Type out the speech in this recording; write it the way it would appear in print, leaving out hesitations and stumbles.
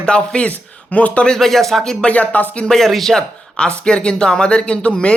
দাফিজ, মোস্তাফিজ ভাইয়া, সাকিব ভাইয়া, তাসকিন ভাইয়া, রিশাদ। আজকের কিন্তু আমাদের কিন্তু মেইন।